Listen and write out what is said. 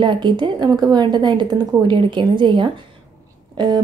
ആക്കിയിട്ട് നമുക്ക് വേണ്ടത് അതിന്റെ അകത്തുനിന്ന് കോരിയെടുക്കുകയാണ് ചെയ്യുക.